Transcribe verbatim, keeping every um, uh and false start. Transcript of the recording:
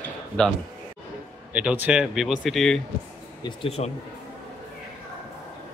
ডান। এটা হচ্ছে Vivo city station.